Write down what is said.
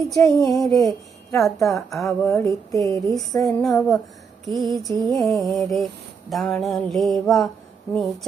જઈએ રે, રાધા આવડી તે રીસ નવ કીજીએ રે. દાણ લેવાની.